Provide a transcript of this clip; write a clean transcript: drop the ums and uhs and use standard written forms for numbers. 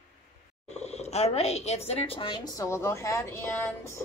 All right, it's dinner time, so we'll go ahead and